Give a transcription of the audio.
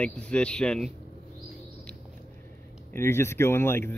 Position. And you're just going like